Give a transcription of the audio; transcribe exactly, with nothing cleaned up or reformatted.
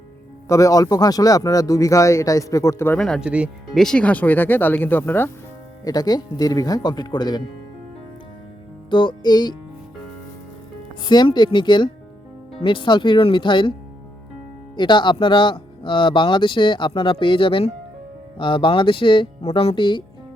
তবে অল্প ঘাস হলে আপনারা দু বিঘায় এটা স্প্রে করতে পারবেন, আর যদি বেশি ঘাস হয়ে থাকে তাহলে কিন্তু আপনারা এটাকে দেড় বিঘায় কমপ্লিট করে দেবেন। তো এই সেম টেকনিক্যাল মেটসালফিউরন মিথাইল এটা আপনারা বাংলাদেশে আপনারা পেয়ে যাবেন। বাংলাদেশে মোটামুটি।